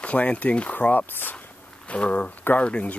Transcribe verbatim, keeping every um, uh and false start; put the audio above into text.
Planting crops or gardens.